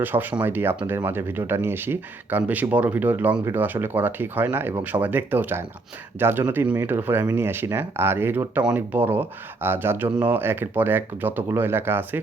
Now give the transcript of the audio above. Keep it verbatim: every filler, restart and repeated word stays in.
সব সময় দিয়ে আপনাদের মাঝে ভিডিওটা নিয়ে আসি, কারণ বেশি বড় video, long video আসলে করা ঠিক হয় না এবং সবাই দেখতেও চায় না, যার জন্য তিন মিনিটের উপরে আমি নিয়ে আসি না। আর এই রোডটা অনেক বড়, যার জন্য একের পর এক যতগুলো এলাকা আছে।